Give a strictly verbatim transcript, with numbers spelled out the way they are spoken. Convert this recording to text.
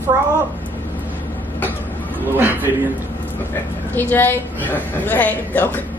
Frog. Little amphibian. D J, hey, go.